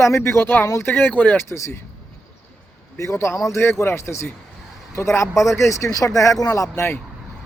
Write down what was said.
আমি বিগত আমল থেকেই করে আসতেছি, বিগত আমল থেকে করে আসতেছি। তোদের আব্বাদেরকে স্ক্রিনশট দেখা কোনো লাভ নাই।